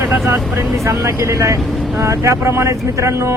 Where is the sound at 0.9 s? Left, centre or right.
Right.